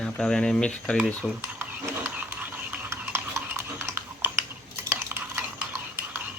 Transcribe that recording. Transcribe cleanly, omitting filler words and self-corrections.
આપણે હવે એને મિક્સ કરી દઈશું.